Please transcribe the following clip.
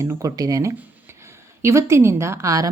ಕೊಟ್ಟಿದ್ದೇನೆ. ಇವತ್ತಿನಿಂದ ಆರಂಭ.